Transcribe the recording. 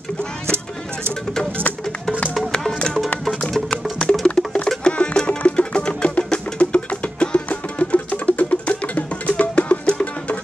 (no speech)